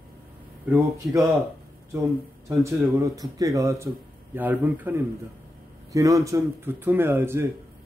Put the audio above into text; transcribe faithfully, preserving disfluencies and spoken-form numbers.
그리고 귀가 좀 전체적으로 두께가 좀 얇은 편입니다. 귀는 좀 두툼해야지.